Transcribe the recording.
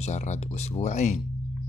مجرد أسبوعين.